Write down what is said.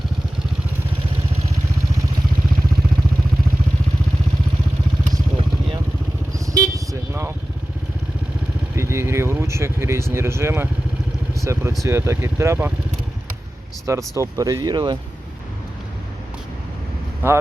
Стоп є. Сигнал. Підігрів ручок, різні режими. Все працює так, як треба. Старт-стоп перевірили.